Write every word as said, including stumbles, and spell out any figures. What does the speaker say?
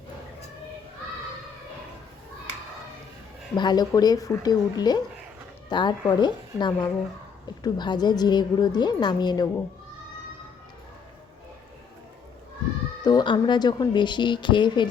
ভালো করে ফুটে উঠলে তারপরে নামাবো। একটু ভাজা জিরে গুঁড়ো দিয়ে নামিয়ে নেব। তো আমরা যখন বেশি খেয়ে ফেলি।